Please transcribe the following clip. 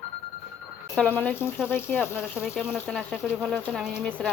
আসসালামু আলাইকুম সবাইকে, আপনারা সবাই কেমন আছেন? আশা করি ভালো আছেন। আমি MS.